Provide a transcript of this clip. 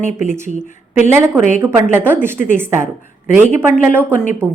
పిలిచి పిల్లలకు రేగుపండ్లతో దిష్టి తీస్తారు. రేగిపండ్లలో కొన్ని.